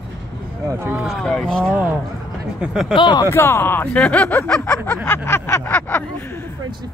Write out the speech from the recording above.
Oh, Jesus Christ. Oh. Oh, God!